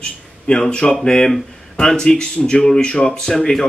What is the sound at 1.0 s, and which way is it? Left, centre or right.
Speech, left.